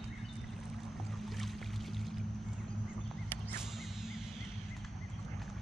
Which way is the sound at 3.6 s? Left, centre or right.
Centre.